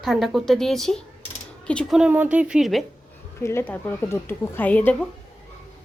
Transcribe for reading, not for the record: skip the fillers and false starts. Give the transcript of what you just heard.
ঠান্ডা করতে দিয়েছি, কিছুক্ষণের মধ্যেই ফিরবে, ফিরলে তারপর ওকে দুধটুকু খাইয়ে দেবো।